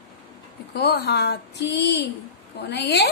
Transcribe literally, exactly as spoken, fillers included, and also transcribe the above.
देखो हाथी, कौन है ये?